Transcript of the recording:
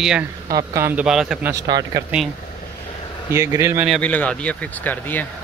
है, आप काम दोबारा से अपना स्टार्ट करते हैं। ये ग्रिल मैंने अभी लगा दिया, फिक्स कर दिया।